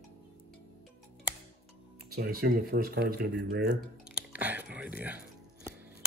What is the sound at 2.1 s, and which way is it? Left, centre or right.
Speech, right.